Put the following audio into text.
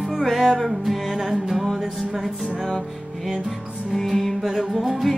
Forever, and I know this might sound insane, but it won't be.